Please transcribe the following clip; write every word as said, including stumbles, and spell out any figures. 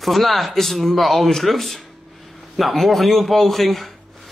Voor vandaag is het maar al mislukt. Nou, morgen een nieuwe poging.